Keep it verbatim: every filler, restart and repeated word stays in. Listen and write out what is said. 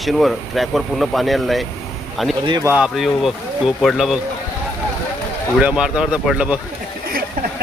स्टेशनवर ट्रॅकवर पूर्ण पाणी आलेलं आहे आणि अरे बापरे, यो बघ, तो पडला बघ, उड्या मारता मारता पडला बघ.